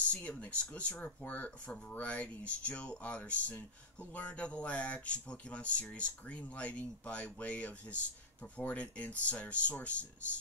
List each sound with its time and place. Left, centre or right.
0.0 s speech: centre